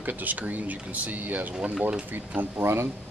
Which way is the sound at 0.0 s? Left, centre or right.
Right.